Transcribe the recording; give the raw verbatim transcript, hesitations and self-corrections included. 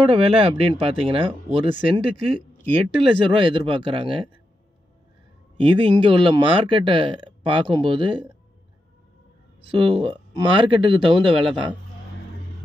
இதோட விலை அப்படின்னு பார்த்தீங்கன்னா ஒரு சென்ட்டுக்கு எட்டு லட்ச ரூபா எதிர்பார்க்குறாங்க. இது இங்கே உள்ள மார்க்கெட்டை பார்க்கும்போது ஸோ மார்க்கெட்டுக்கு தகுந்த விலை தான்.